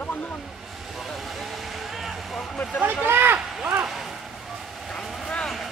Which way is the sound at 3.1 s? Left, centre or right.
Right.